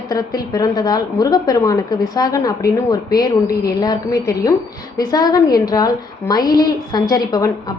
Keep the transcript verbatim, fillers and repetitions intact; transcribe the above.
நட்சத்திரத்தில் பிறந்ததால் முருகப்பெருமானுக்கு விசாகன் அப்படின்னு ஒரு பேர் உண்டு. இது எல்லாருக்குமே தெரியும். விசாகன் என்றால் மயிலில் சஞ்சரிப்பவன்.